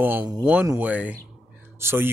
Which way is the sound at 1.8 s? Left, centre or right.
Right.